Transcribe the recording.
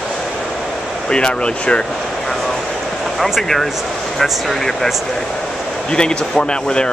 But you're not really sure? No. I don't think there is necessarily a best deck. Do you think it's a format where there